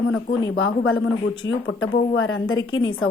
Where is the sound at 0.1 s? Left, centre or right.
Left.